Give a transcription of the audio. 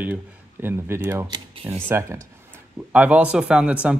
You in the video in a second. I've also found that some